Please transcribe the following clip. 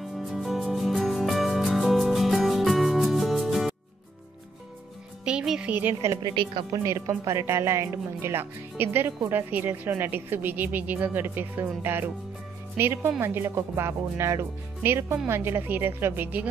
TV serial celebrity couple Nirupam Paritala and Manjula ఇద్దరు కూడా సీరియల్స్లో నటిస్తూ బిజీ బిజీగా గడిపేస్తూ ఉంటారు. నిరుపమ్ మంజులకు ఒక బాబు ఉన్నాడు. నిరుపమ్ మంజుల సీరియల్స్లో బిజీగా